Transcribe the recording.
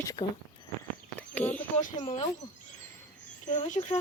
Такий. Також не маленько. Червячок.